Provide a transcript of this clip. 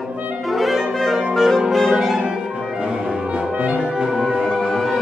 (no speech)